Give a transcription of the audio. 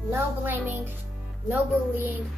No blaming, no bullying.